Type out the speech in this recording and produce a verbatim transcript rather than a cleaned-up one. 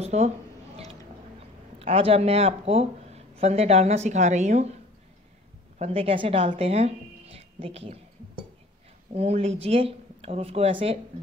दोस्तों, आज अब मैं आपको फंदे डालना सिखा रही हूँ। फंदे कैसे डालते हैं देखिए। ऊन लीजिए और उसको ऐसे।